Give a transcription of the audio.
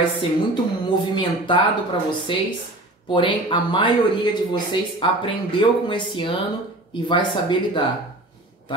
Vai ser muito movimentado para vocês, porém a maioria de vocês aprendeu com esse ano e vai saber lidar. Tá?